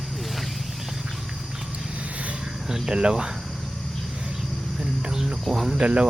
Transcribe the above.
Ayan. Dalawa. Gandang nakuhang dalawa.